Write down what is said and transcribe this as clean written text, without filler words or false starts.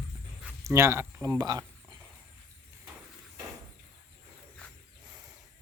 ยากลำบาก